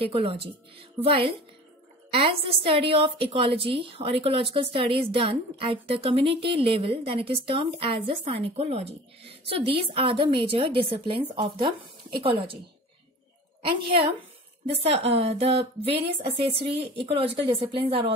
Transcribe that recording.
Ecology. While as the study of ecology or ecological study is done at the community level, then it is termed as the synecology. So these are the major disciplines of the ecology. And here the various accessory ecological disciplines are